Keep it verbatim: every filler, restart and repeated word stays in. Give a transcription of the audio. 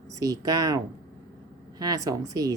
สี่เก้า ห้าสองสี่